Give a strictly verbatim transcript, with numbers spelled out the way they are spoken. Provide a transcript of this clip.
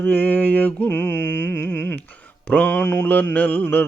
రేయగున్ ప్రాణుల నెల్ల.